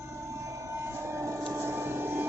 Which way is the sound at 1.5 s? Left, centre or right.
Right.